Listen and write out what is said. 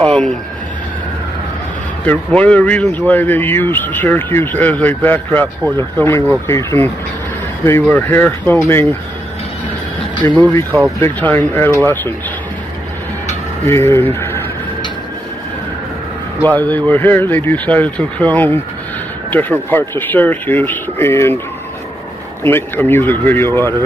One of the reasons why they used Syracuse as a backdrop for the filming location, they were here filming a movie called Big Time Adolescence. And while they were here, they decided to film different parts of Syracuse and make a music video out of it.